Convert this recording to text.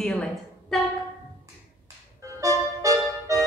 Делать так.